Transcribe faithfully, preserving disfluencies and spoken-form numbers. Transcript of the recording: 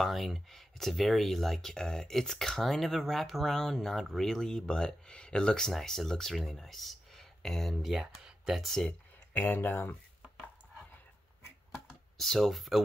Fine. It's a very like, uh, it's kind of a wraparound, not really, but it looks nice. It looks really nice. And yeah, that's it. And um, so.